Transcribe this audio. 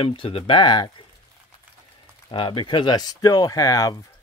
To the back, because I still have